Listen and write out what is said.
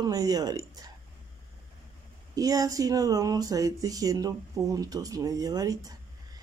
Media varita. Y así nos vamos a ir tejiendo puntos media varita.